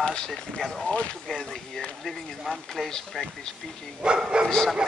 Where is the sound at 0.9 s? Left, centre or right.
Left.